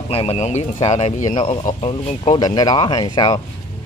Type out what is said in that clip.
Này mình không biết làm sao đây, bây giờ nó cố định ở đó hay sao.